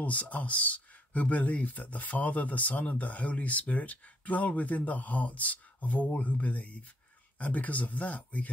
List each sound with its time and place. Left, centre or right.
0.0 s speech: left